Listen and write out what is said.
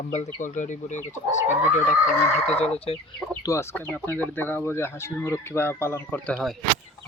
Thumbnail থেকে already বলে গেছে আজকের ভিডিওটা কেমন হতে চলেছে। তো আজকে আমি আপনাদের দেখাবো যে হাঁসের মোরগ কীভাবে পালন করতে হয়।